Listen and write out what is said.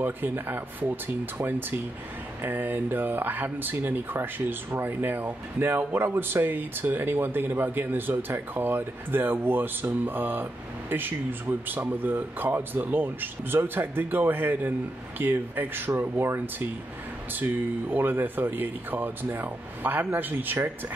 Working at 1420, and I haven't seen any crashes right now. Now, what I would say to anyone thinking about getting this Zotac card, there were some issues with some of the cards that launched. Zotac did go ahead and give extra warranty to all of their 3080 cards now. I haven't actually checked.